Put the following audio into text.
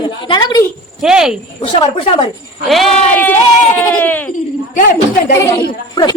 நல்லா புடி. ஏய். புஷ்டா பாரு, புஷ்டா பாரு. ஏய். ஏய், புஷ்டா.